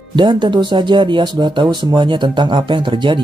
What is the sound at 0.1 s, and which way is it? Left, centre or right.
Speech, right.